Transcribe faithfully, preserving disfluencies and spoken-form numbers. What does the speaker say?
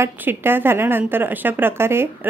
आठ शिट्ट्या झाल्यानंतर अशा प्रकारे.